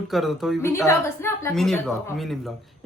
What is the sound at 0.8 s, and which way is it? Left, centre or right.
Speech, centre.